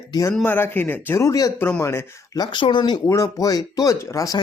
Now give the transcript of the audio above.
ધ્યાનમાં રાખીને જરૂરિયાત પ્રમાણે લક્ષણોની ઉણપ હોય તો જ રાસાયણિક.